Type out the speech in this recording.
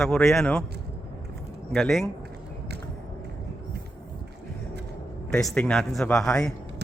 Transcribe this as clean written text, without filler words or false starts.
Korea, no? Galing. Testing natin sa bahay.